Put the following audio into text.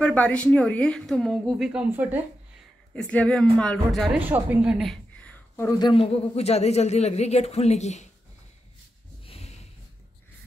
पर बारिश नहीं हो रही है तो मोगू भी कंफर्ट है, इसलिए अभी हम माल रोड जा रहे हैं शॉपिंग करने। और उधर मोगू को कुछ ज़्यादा ही जल्दी लग रही है गेट खोलने की।